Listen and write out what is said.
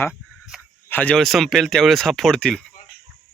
हा ज्यावेळेस संपेल त्यावेळेस हा फोडतील.